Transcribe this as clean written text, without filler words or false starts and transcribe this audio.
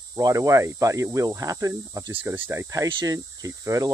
right away, but it will happen. I've just got to stay patient, keep fertilizing.